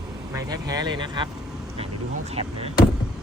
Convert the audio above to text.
ไมล์แท้ๆเลยนะครับเดี๋ยวดูห้อง cab นะ